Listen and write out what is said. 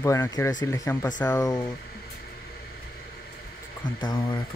Bueno, quiero decirles que han pasado... ¿Cuántas horas?